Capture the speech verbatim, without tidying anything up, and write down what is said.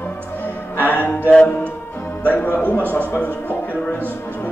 And um, they were almost, I suppose, as popular as, as